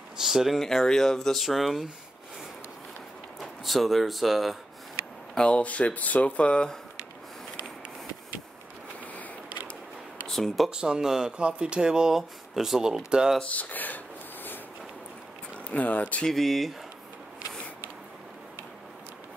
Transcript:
Sitting area of this room. So there's a L-shaped sofa, some books on the coffee table, there's a little desk, TV.